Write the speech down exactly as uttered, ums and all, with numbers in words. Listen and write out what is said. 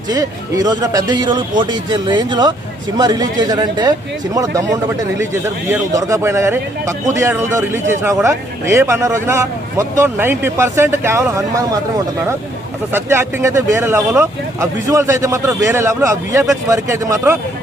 ఈ రోజున పెద్ద హీరోలు పోటీ ఇచ్చే రేంజ్ లో సినిమా రిలీజ్ చేశారంటే సినిమాలో దమ్ము ఉండబట్టి రిలీజ్ చేశారు. థియేటర్లు దొరకకపోయినా కానీ, తక్కువ థియేటర్లతో రిలీజ్ చేసినా కూడా రేపు అన్న రోజున మొత్తం నైంటీ పర్సెంట్ కేవలం హనుమాన్ మాత్రమే ఉంటుంది మేడం. అసలు సత్య యాక్టింగ్ అయితే వేరే లెవెల్, ఆ విజువల్స్ అయితే మాత్రం వేరే లెవెల్, ఆ విఎఫ్ఎక్స్ వర్క్ అయితే మాత్రం.